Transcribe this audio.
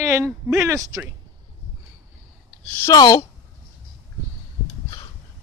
In ministry. So,